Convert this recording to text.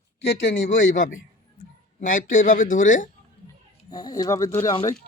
কেটে নিব এইভাবে, নাইফটা এভাবে ধরে, আমরা।